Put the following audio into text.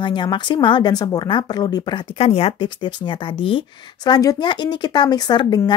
Maksimal dan sempurna perlu diperhatikan ya tips-tipsnya tadi. Selanjutnya ini kita mixer dengan